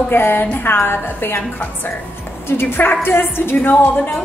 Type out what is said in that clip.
Logan have a band concert? Did you practice? Did you know all the notes?